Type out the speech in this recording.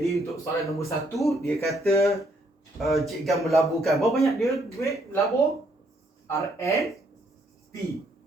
Jadi untuk soalan nombor 1, dia kata Cik Gam melaburkan. Berapa banyak dia duit melabur? RNP.